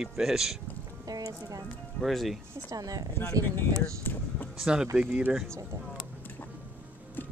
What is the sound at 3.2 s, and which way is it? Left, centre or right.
Speech, left.